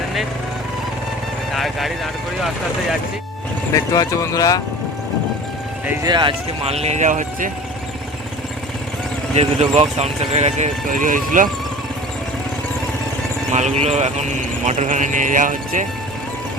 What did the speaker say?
জন্যে গাড়ি দাঁড় করিয়ে আস্তে আস্তে যাচ্ছি। দেখতে পাচ্ছ বন্ধুরা, এই যে আজকে মাল নিয়ে যাওয়া হচ্ছে। যে দুটো বক্স সাউন্ড সেটের কাছে তৈরি হয়েছিল, মালগুলো এখন মোটর ভ্যানে নিয়ে যাওয়া হচ্ছে।